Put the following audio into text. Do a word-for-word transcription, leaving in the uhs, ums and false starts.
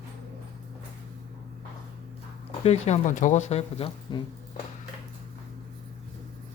빼기 한번 적어서 해보자. 응.